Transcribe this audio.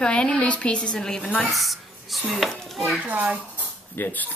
Away any loose pieces and leave a nice smooth ball. Dry. Yeah, just